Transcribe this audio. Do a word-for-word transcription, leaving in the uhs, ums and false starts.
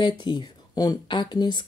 Effective on acne.